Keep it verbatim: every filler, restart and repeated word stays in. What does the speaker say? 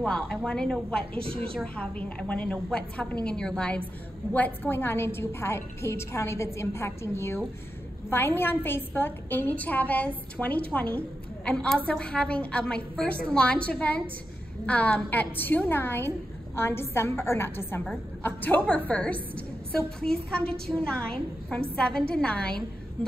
All. I want to know what issues you're having. I want to know what's happening in your lives, what's going on in DuPage County that's impacting you. Find me on Facebook, Amy Chavez twenty twenty. I'm also having uh, my first launch event um, at two nine on December, or not December, October first. So please come to two nine from seven to nine.